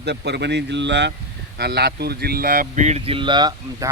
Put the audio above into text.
परभणी जिल्हा, लातूर जिल्हा, बीड जिल्हा,